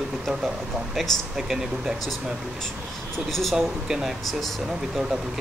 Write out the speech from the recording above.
Without a context, I can able to access my application. So this is how you can access, without application.